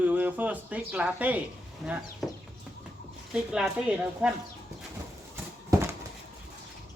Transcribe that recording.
Wafer stick ลาเต้นะ stick ลาเต้นะทุกท่าน